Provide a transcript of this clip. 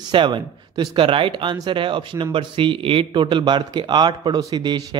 7। तो इसका right answer है option number C 8। Total Bharat के 8 पड़ोसी देश।